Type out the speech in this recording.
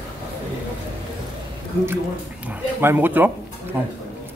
많이 먹었죠?